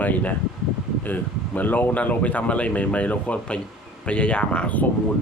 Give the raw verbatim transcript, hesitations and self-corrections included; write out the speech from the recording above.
ๆนะ เออเหมือนเรานะเราไปทำอะไรใหม่ ๆ เราก็พยพยายามหาข้อมูล